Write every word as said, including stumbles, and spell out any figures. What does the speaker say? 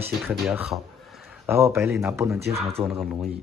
系特别好。然后白丽呢不能经常坐那个轮椅。